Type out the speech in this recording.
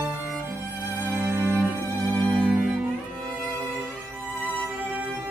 (no speech)